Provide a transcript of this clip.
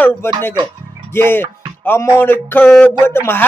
A nigga. Yeah, I'm on the curb with them.